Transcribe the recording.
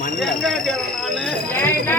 எங்க இருக்கிறேன் நானு? ஏன்?